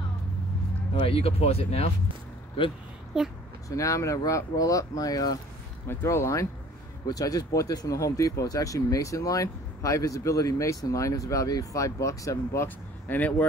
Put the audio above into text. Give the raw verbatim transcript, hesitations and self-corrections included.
All right, you can pause it now. Good? Yeah. So now I'm gonna ro roll up my, uh, my throw line, which I just bought this from the Home Depot. It's actually mason line, high visibility mason line. It was about maybe five bucks, seven bucks, and it works.